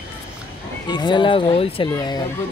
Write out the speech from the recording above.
पहला गोल चले जाएगा।